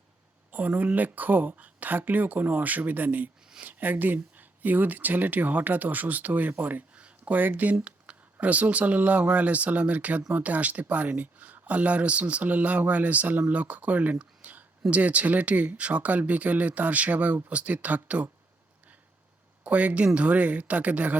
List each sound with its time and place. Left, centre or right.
0.5 s speech: right
19.6 s speech: centre